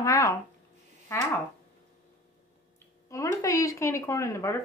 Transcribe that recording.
How? How? I wonder if they use candy corn in the.